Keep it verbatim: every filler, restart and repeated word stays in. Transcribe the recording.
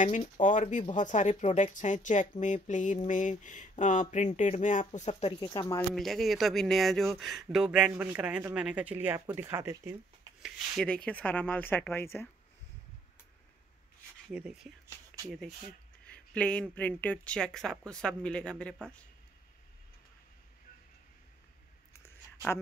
I mean और भी बहुत सारे प्रोडक्ट्स हैं, चेक में, प्लेन में, प्रिंटेड में, आपको सब तरीके का माल मिल जाएगा। ये तो अभी नया जो दो ब्रांड बनकर आए हैं तो मैंने कहा चलिए आपको दिखा देती हूँ। ये देखिए सारा माल सेट वाइज है। ये देखिए, ये देखिए plane, printed, checks आपको सब मिलेगा मेरे पास। आप।